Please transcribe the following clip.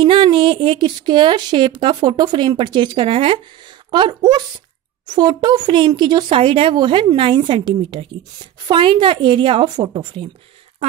टीना ने एक square shape का photo frame purchase करा है और उस फोटो फ्रेम की जो साइड है वो है 9 सेंटीमीटर की। Find the area of photo frame.